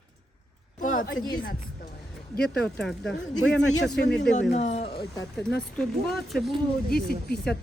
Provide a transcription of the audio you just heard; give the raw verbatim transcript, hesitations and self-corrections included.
А, це одинадцятого. Где-то отак, да. Бо я на часы не дивилася. На, так, на сто два, це було десять п'ятдесят.